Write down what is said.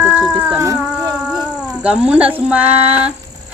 చూపిస్తాను. గమ్ముండ సుమా.